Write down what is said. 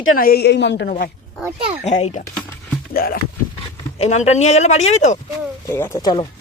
এটা না, এই মামটা নেবো। হ্যাঁ, এইটা। দাঁড়া, এই মামটা নিয়ে গেলে বাড়ি যাবি তো? ঠিক আছে, চলো।